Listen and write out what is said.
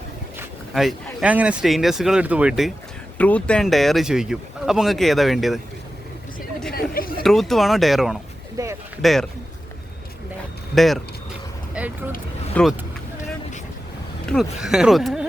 ആയി, ഞാൻ അങ്ങനെ സ്റ്റെയിൻഡേഴ്സുകൾ എടുത്ത് പോയിട്ട് truth and dare ചോദിക്കും. അപ്പോൾ നിങ്ങൾക്ക് ഏതാ വേണ്ടത്? ട്രൂത്ത് വേണോ ഡെയർ വേണോ? Dare. Dare. Truth. Truth. Truth. Truth.